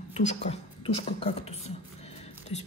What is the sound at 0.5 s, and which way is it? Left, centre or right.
A woman's voice, centre.